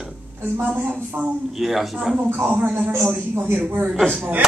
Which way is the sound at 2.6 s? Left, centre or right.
Right.